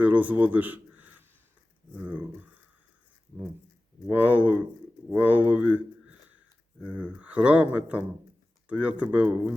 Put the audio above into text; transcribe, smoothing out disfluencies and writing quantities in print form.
Розводиш ну, валові храми там, то я тебе.